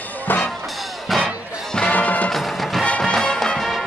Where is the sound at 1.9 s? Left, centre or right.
Left.